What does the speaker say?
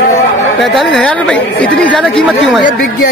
45,000 रुपये। इतनी ज्यादा कीमत क्यों है? ये बिक गया।